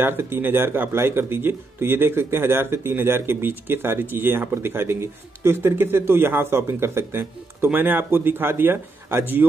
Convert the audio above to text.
से 3000 का अप्लाई कर दीजिए। तो ये देख सकते हैं 1000 से 3000 के बीच के सारी चीज़ें यहाँ पर दिखाई देंगी। तो इस तरीके से तो यहाँ शॉपिंग कर सकते हैं। तो मैंने आपको दिखा दिया अजियो।